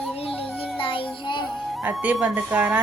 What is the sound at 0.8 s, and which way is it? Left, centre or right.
Child singing, left.